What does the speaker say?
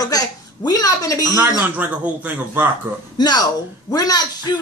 Okay? We're not going to be I'm not going to drink a whole thing of vodka. No, we're not shooting.